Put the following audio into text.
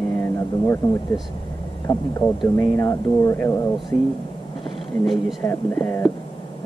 And I've been working with this company called Domain Outdoor LLC, and they just happen to have